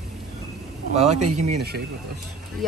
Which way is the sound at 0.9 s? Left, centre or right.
Centre.